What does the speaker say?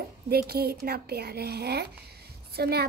देखिए इतना प्यारा है। सो मैं।